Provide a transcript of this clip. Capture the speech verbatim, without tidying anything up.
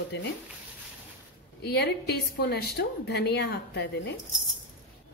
ಎರಡು tea spoon ಅಷ್ಟು ಧನಿಯಾ ಹಾಕ್ತಾ ಇದ್ದೀನಿ.